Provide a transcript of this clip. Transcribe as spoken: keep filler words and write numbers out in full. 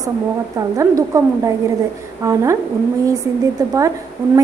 மோகத்தால் தான் துக்கம் உண்டாகிறது. ஆனால் உண்மையை சிந்தித்து பார். உண்மை.